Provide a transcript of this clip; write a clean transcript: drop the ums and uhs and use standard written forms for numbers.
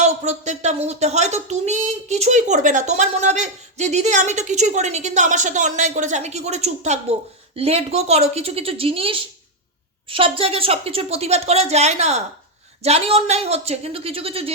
প্রত্যেকটা মুহূর্তে। হয়তো তুমি কিছুই করবে না, তোমার মনে হবে যে দিদি আমি তো কিছুই করিনি, কিন্তু আমার সাথে অন্যায় করেছে, আমি কি করে চুপ থাকবো? Let go করো। কিছু কিছু জিনিস সব জায়গায় সব কিছুর প্রতিবাদ করা যায় না। জানি অন্যায় হচ্ছে, কিন্তু কিছু কিছু।